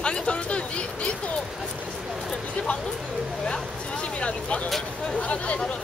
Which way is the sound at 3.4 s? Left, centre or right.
Left.